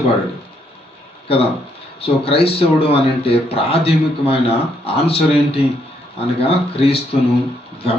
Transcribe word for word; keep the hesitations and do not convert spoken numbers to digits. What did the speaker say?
పడడు కదా. సో క్రైస్తవుడు అని అంటే ప్రాథమికమైన ఆన్సర్ ఏంటి అనగా క్రీస్తును.